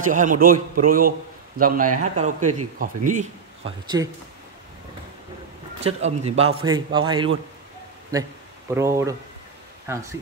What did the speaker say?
Triệu 2 một đôi Pro. Dòng này hát karaoke thì khỏi phải nghĩ, khỏi phải chê. Chất âm thì bao phê, bao hay luôn. Đây, Pro đâu. Hàng xịn.